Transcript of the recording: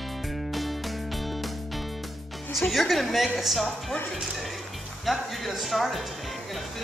So you're going to make a self-portrait today. Not you're going to start it today. You're going to finish.